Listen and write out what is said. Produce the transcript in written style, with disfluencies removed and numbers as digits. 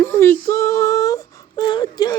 Ko. At.